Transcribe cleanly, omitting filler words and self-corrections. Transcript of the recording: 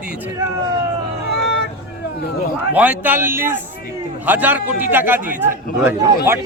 দিয়েছেন, 45,000 কোটি টাকা দিয়েছেন।